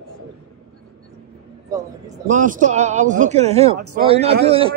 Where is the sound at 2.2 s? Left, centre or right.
Right.